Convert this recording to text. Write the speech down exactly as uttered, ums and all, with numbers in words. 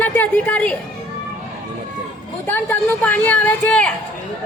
નથી અધિકારી. ઉદાન તકનું પાણી આવે છે.